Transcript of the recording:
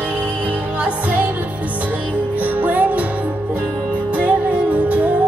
I save it for sleep when you could be living your